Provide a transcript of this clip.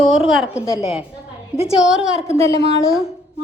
ചോറ് വറക്കുന്നതല്ലേ ഇത്? ചോറ് വറക്കുന്നതല്ലേ മാളു?